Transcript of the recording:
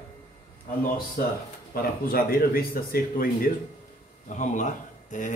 A nossa parafusadeira, ver se acertou aí mesmo. Então, vamos lá.